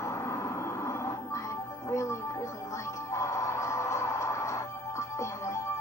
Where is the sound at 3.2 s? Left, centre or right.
Left.